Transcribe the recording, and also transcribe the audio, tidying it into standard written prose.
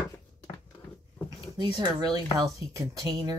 These are really healthy containers.